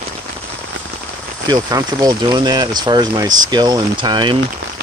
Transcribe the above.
Feel comfortable doing that as far as my skill and time.